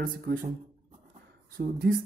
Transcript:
Equation. So this